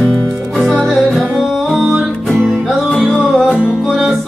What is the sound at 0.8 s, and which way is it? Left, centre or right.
Music, centre.